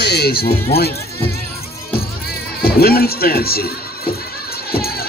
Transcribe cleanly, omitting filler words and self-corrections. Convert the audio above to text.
1 point. Women's fancy.